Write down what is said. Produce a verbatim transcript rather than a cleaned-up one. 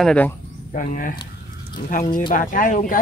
Này đây. Còn không như ba cái bốn cái.